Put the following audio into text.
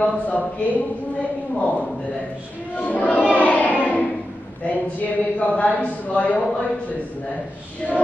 Co piękne i mądre. Będziemy kochali swoją ojczyznę.